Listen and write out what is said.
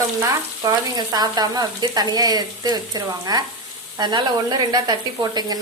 குழந்தைங்க சாப்பிடாம அப்படியே தனியாக எடுத்து வச்சிருவாங்க. அதனால ஒன்று ரெண்டாக தட்டி போட்டிங்கன்னா.